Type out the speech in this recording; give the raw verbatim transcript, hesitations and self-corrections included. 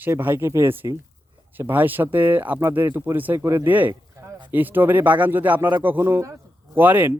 সেই ভাইকে পেয়েছি। সে ভাইয়ের সাথে আপনাদের একটু পরিচয় করে দিয়ে, এই স্ট্রবেরি বাগান যদি আপনারা কখনো করেন।